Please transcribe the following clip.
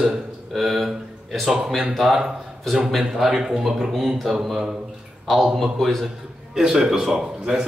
É só comentar, fazer um comentário com uma pergunta, alguma coisa. E é isso aí, pessoal.